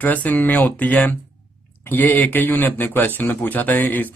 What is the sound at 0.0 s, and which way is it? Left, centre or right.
Speech, left.